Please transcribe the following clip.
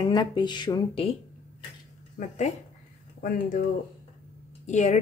ಸಣ್ಣ ಪೀಸ್ ಶುಂಠಿ ಮತ್ತು ಒಂದು 2.